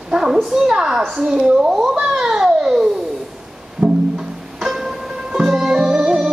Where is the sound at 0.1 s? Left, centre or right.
Centre.